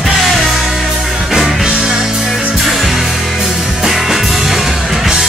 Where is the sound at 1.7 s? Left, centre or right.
Centre.